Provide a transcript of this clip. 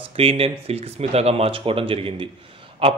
Screen name silk స్మితగా మార్చుకోవడం జరిగింది.